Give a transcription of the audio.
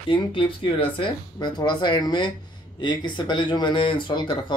इन clips की वजह से मैं थोड़ा सा एंड में एक इससे पहले जो मैंने इंस्टॉल कर रखा।